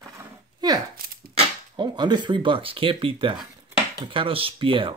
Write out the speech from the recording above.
Yeah. Oh, under $3. Can't beat that. Mikado Spiel.